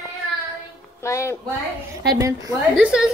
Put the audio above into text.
What? This is.